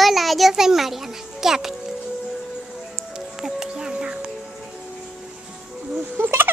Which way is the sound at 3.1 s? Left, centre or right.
Centre.